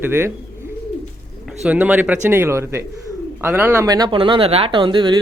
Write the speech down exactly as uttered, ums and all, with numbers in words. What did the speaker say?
இது. ஸோ இந்த மாதிரி பிரச்சனைகள் வருது. அதனால் நம்ம என்ன பண்ணணும்னா, அந்த ரேட்டை வந்து வெளியில்.